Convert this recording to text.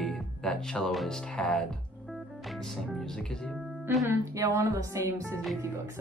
That celloist had the same music as you? Mm-hmm. Yeah, one of the same Suzuki books.